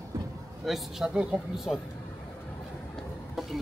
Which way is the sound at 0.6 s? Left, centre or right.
Centre.